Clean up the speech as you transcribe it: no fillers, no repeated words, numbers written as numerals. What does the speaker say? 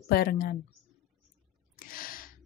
Barengan.